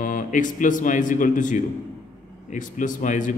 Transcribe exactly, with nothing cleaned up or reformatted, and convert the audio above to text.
X plus y is equal to zero, x plus y is.